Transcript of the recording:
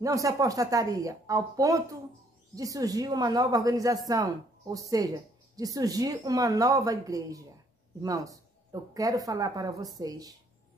Não se apostataria ao ponto de surgir uma nova organização, ou seja, de surgir uma nova igreja. Irmãos, eu quero falar para vocês.